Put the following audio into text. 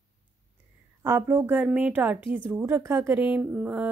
आप लोग घर में टाटरी ज़रूर रखा करें।